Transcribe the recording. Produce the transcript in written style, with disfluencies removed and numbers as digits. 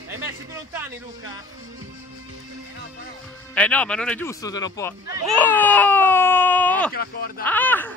Hai messi più lontani, Luca? Eh no, ma non è giusto se non può. Oh! Occhio alla corda. Ah!